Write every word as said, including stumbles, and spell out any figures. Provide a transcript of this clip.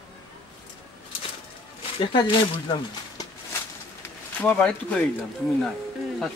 একটা জিনিস বুঝলাম না, তোমার বাড়িতে তো কই গেলাম তুমি নাই।